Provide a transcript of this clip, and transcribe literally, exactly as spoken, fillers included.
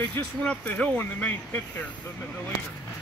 They just went up the hill in the main pit there, the, the leader.